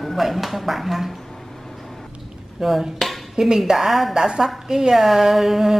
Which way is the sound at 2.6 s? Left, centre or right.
Centre.